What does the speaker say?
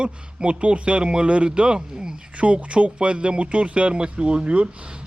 Motor sarmaları da çok çok fazla motor sarması oluyor.